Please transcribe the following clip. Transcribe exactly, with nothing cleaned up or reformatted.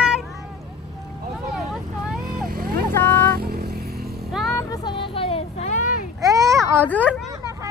हुन्छ। राम्रोसँग गएर। ए हजुर।